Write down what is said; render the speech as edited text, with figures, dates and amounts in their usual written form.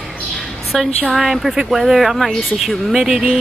Sunshine, perfect weather. I'm not used to humidity.